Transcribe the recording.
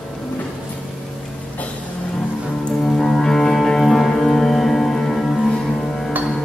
(no speech)